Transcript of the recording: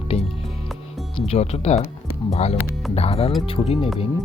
যতটা ভালো ধারালো ছুরি নেবেন।